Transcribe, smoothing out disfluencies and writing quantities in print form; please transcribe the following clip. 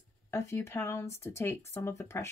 a few pounds to take some of the pressure.